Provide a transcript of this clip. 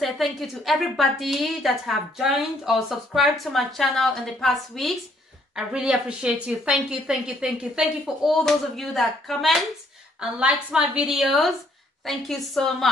Say thank you to everybody that have joined or subscribed to my channel in the past weeks. I really appreciate you. Thank you, thank you, thank you. Thank you for all those of you that comment and likes my videos. Thank you so much.